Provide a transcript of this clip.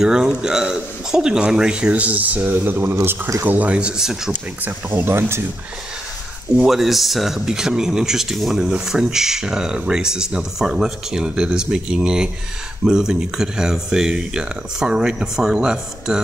Euro, holding on right here. This is another one of those critical lines that central banks have to hold on to. What is becoming an interesting one in the French race is now the far left candidate is making a move, and you could have a far right and a far left.